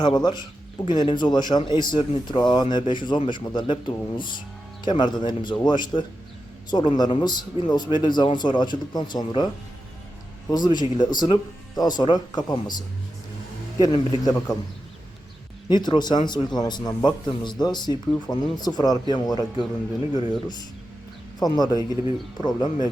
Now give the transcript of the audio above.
Merhabalar. Bugün elimize ulaşan Acer Nitro AN515 model laptopumuz kemerden elimize ulaştı. Sorunlarımız, Windows belli bir zaman sonra açıldıktan sonra hızlı bir şekilde ısınıp daha sonra kapanması. Gelin birlikte bakalım. Nitro Sense uygulamasından baktığımızda CPU fanının 0 RPM olarak göründüğünü görüyoruz. Fanlarla ilgili bir problem mevcut.